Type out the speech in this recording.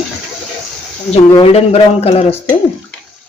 కొంచెం golden brown colour వస్తే.